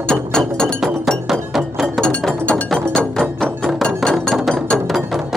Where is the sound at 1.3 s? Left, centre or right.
Centre.